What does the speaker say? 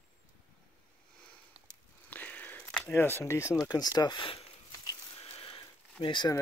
Yeah, some decent looking stuff. May send